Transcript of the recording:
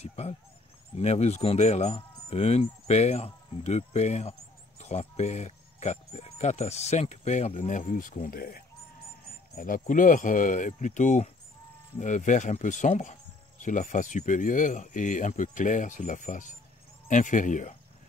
Principal. Nervure secondaire là, une paire, deux paires, trois paires, quatre paires. 4 à 5 paires de nervures secondaires. La couleur est plutôt vert un peu sombre sur la face supérieure et un peu clair sur la face inférieure.